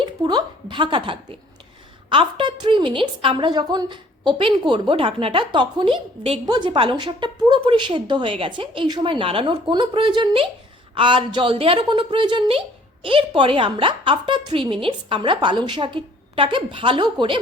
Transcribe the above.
পুরো ঢাকা থাকবে। After 3 minutes আমরা যখন ওপেন করব ঢাকনাটা, তখনই দেখব যে পালং শাকটা পুরোপুরি সেদ্ধ হয়ে গেছে। এই সময় নাড়ানোর কোনো প্রয়োজন নেই, আর জল দেওয়ারও কোনো প্রয়োজন নেই। এরপরে আমরা আফটার 3 মিনিটস আমরা পালং শাকটাকে ভালো করে